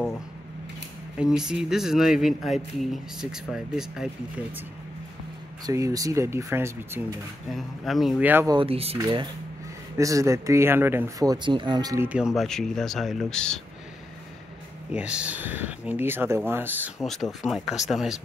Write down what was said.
And you see, this is not even IP65, this is IP30. So you see the difference between them. And I mean, we have all these here. This is the 314 amps lithium battery. That's how it looks. Yes, I mean, these are the ones most of my customers